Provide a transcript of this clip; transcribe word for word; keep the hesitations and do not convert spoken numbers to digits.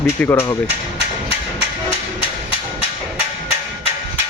বিক্রি করা হবে।